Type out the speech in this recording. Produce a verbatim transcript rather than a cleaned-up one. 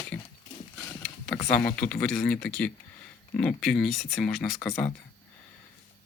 Так само тут вирізані такі, ну, півмісяці, можна сказати.